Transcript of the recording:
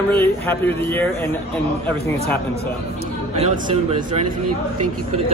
I'm really happy with the year and everything that's happened. So I know it's soon, but is there anything you think you could have